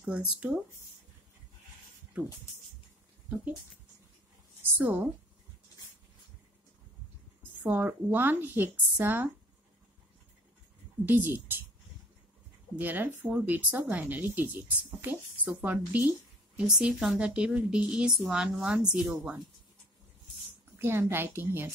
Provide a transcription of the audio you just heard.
Equals to 2. Okay, so for one hexa digit there are 4 bits of binary digits. Okay, so for D, you see from the table, D is 1101. Okay, I am writing here.